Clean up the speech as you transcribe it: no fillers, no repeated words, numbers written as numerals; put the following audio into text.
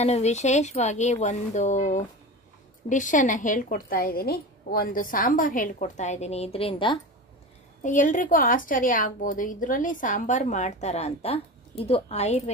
ನಾನು ವಿಶೇಷವಾಗಿ ಒಂದು ಡಿಶನ್ನು ಹೇಳ್ಕೊಡ್ತಾ ಇದ್ದೀನಿ, ಒಂದು ಸಾಂಬಾರು ಹೇಳ್ಕೊಡ್ತಾ ಇದ್ದೀನಿ. ಇದರಿಂದ ಎಲ್ರಿಗೂ ಆಶ್ಚರ್ಯ ಆಗ್ಬೋದು, ಇದರಲ್ಲಿ ಸಾಂಬಾರು ಮಾಡ್ತಾರಾ ಅಂತ. ಇದು.